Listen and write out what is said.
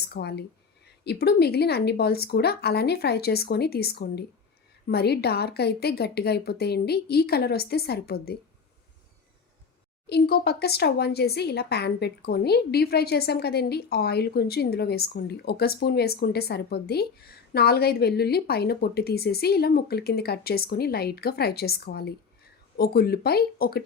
చేసుకోవాలి. ఇప్పుడు మిగిలిన అన్ని బాల్స్ కూడా అలానే ఫ్రై చేసుకొని తీసుకోండి. మరీ డార్క్ అయితే గట్టిగా అయిపోతాయండి. ఈ కలర్ వస్తే సరిపోద్ది. ఇంకో పక్క స్టవ్ ఆన్ చేసి ఇలా ప్యాన్ పెట్టుకొని డీప్ ఫ్రై చేసాం కదండి, ఆయిల్ కొంచెం ఇందులో వేసుకోండి. ఒక స్పూన్ వేసుకుంటే సరిపోద్ది. 4-5 వెల్లుల్లి పైన పొట్టు తీసేసి ఇలా ముక్కల కింద కట్ చేసుకొని లైట్గా ఫ్రై చేసుకోవాలి. ఒక ఉల్లిపాయ, ఒక